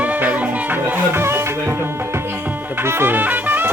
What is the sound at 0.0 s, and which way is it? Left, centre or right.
Music, right.